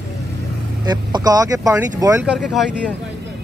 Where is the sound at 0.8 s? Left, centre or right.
Centre.